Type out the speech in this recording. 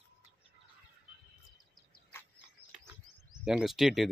எங்கள் ஸ்ட்ரீட் இது.